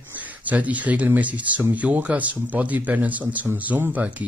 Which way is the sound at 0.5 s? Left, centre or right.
Right.